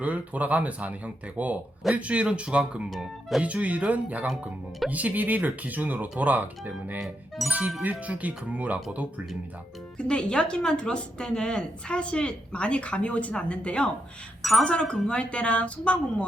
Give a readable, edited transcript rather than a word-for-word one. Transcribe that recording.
돌아가면서 하는 형태고, 일주일은 주간 근무, 2주일은 야간 근무, 21일을 기준으로 돌아가기 때문에 21주기 근무라고도 불립니다. 근데 이야기만 들었을 때는 사실 많이 감이 오진 않는데요. 간호사로 근무할 때랑 소방공무원